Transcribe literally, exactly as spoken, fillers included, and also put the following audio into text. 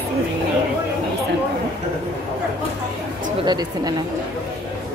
Sebelah di sini na.